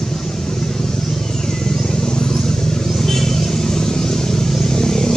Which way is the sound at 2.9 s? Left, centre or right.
Centre.